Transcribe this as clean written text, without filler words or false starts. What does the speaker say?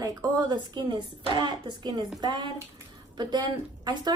Like, oh, the skin is fat, the skin is bad. But then I started